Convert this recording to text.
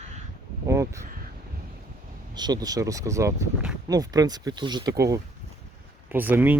От. Що тут ще розказати? Ну, в принципі, тут же такого позамін.